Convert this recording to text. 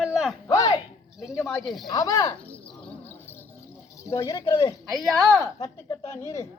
லிங்கமாகி. ஆமா. இதோ இருக்கிறது. ஐயா. கட்டுக்கட்டா நீரு.